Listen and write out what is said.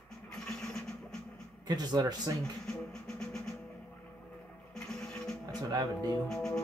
Could just let her sink. That's what I would do.